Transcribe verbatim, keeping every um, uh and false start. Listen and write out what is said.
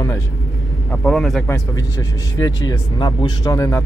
Polonezie. A Polonez, jak Państwo widzicie, się świeci, jest nabłyszczony na